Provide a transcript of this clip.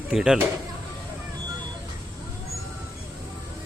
திடல்.